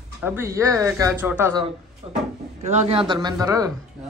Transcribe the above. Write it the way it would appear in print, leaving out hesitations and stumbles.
अभी ये एक है छोटा सा, किधर गया धर्मेंद्र?